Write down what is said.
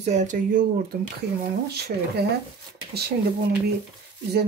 Güzelce yoğurdum kıymamı şöyle. Şimdi bunu bir üzerine.